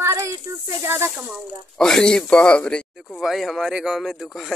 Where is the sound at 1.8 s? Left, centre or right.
Centre.